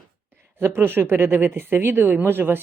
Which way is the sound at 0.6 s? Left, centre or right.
Right.